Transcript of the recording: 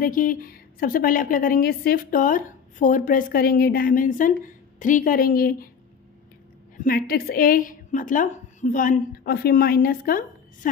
देखिए सबसे पहले आप क्या करेंगे, शिफ्ट और 4 प्रेस करेंगे, डायमेंशन 3 करेंगे, मैट्रिक्स ए मतलब 1 और फिर माइनस का।